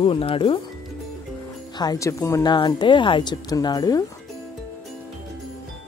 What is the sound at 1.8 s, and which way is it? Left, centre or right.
Speech, centre.